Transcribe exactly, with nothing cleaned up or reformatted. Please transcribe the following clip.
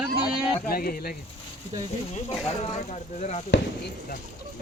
हिला घे, हिला घे.